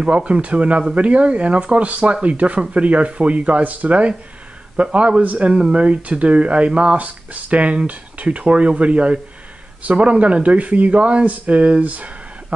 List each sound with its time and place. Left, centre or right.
0.0 s speech: right